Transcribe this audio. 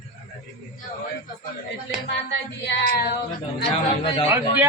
એટલે માતાજી આ. 11.